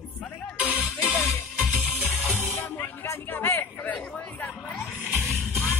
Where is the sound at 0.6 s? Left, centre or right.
Right.